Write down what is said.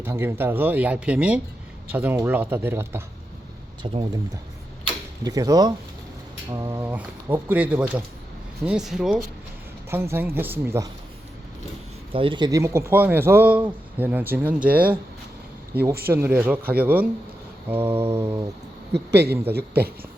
당김에 따라서 이 RPM이 자동으로 올라갔다 내려갔다 자동으로 됩니다. 이렇게 해서 업그레이드 버전이 새로 탄생했습니다. 자, 이렇게 리모컨 포함해서 얘는 지금 현재 이 옵션으로 해서 가격은 600입니다. 600.